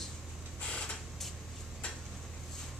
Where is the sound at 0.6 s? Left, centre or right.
Left.